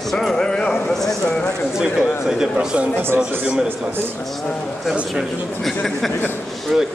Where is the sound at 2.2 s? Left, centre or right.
Centre.